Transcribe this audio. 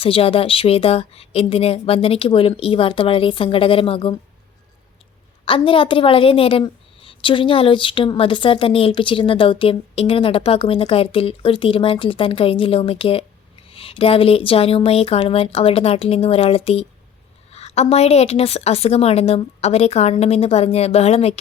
സുജാത, ശ്വേത, എന്തിന് വന്ദനയ്ക്ക് പോലും ഈ വാർത്ത വളരെ സങ്കടകരമാകും. അന്ന് രാത്രി വളരെ നേരം ചുഴിഞ്ഞാലോചിച്ചിട്ടും മധുസാർ തന്നെ ഏൽപ്പിച്ചിരുന്ന ദൗത്യം എങ്ങനെ നടപ്പാക്കുമെന്ന കാര്യത്തിൽ ഒരു തീരുമാനത്തിലെത്താൻ കഴിഞ്ഞില്ല ഉമ്മയ്ക്ക്. രാവിലെ ജാനുഅമ്മയെ കാണുവാൻ അവരുടെ നാട്ടിൽ നിന്നും ഒരാളെത്തി. അമ്മായിയുടെ ഏട്ടന് അസുഖമാണെന്നും അവരെ കാണണമെന്ന് പറഞ്ഞ് ബഹളം.